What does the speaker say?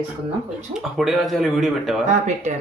వేసుకుందాం కొంచెం. అప్పుడే ఎలా చేయాలి వీడియో పెట్టావా? పెట్టాను.